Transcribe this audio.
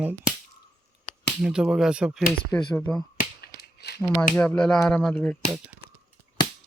आणि तो बघा, असं फेस फेस होतो, मग मासे आपल्याला आरामात भेटतात.